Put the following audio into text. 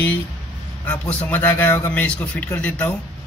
आपको समझ आ गया होगा, मैं इसको फिट कर देता हूँ।